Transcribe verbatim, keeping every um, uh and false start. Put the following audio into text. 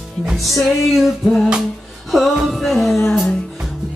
Say goodbye, hope that I.